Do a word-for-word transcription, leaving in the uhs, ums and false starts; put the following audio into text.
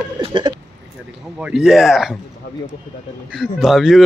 क्या दिखाऊं body Yeah. भाभियों को फिदा करने। भाभियों।